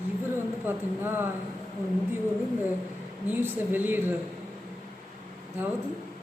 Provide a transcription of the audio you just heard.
இவர் வந்து பார்த்திங்கன்னா ஒரு முதியவர் இந்த நியூஸை வெளியிடுறார். அதாவது.